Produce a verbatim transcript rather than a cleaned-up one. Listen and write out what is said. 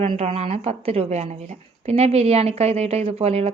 ഡ്രോണാണ്, പത്ത് രൂപയാണ് വില. പിന്നെ ബിരിയാണി കൈതയുടെ ഇതുപോലെയുള്ള.